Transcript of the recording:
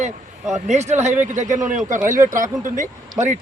National హైవేకి దగ్గరలోనే ఒక రైల్వే ట్రాక్ ఉంటుంది. మరి.